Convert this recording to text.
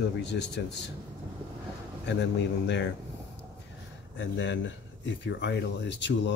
Resistance, and then leave them there. And then if your idle is too low,